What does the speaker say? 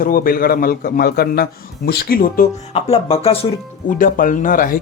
सर्व बैलगाडा मालकांना मुश्किल होतो. आपला बकासूर उद्या पळणार आहे.